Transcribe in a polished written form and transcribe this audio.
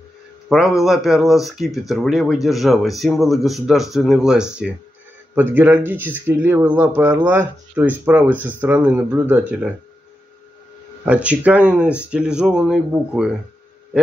В правой лапе орла скипетр, в левой держава, символы государственной власти. Под геральдической левой лапой орла, то есть правой со стороны наблюдателя, отчеканены стилизованные буквы.